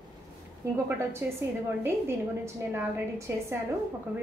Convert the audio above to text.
ఇంకొకటి వచ్చేసి ఇదిగోండి, దీని గురించి నేను ఆల్రెడీ చేశాను ఒక.